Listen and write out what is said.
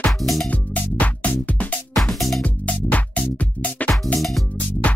(no speech)